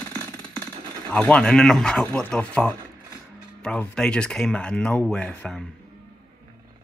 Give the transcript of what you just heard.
I won, and then I'm like, what the fuck? Bruv, they just came out of nowhere, fam.